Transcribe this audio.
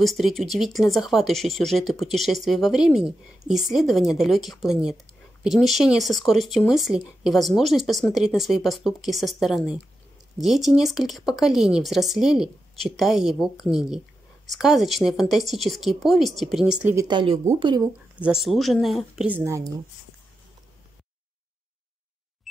Выстроить удивительно захватывающие сюжеты путешествий во времени и исследования далеких планет, перемещение со скоростью мысли и возможность посмотреть на свои поступки со стороны. Дети нескольких поколений взрослели, читая его книги. Сказочные фантастические повести принесли Виталию Губареву заслуженное признание.